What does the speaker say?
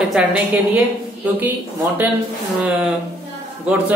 चढ़ने के लिए, क्योंकि माउंटेन गोट जो।